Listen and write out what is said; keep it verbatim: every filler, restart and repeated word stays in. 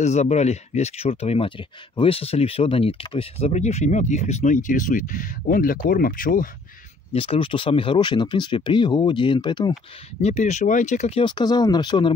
Забрали весь к чертовой матери. Высосали все до нитки. То есть забродивший мед их весной интересует. Он для корма пчел, не скажу, что самый хороший, но в принципе пригоден. Поэтому не переживайте, как я сказал, все нормально.